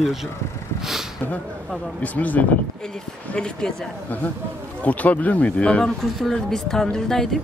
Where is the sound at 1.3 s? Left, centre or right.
Centre.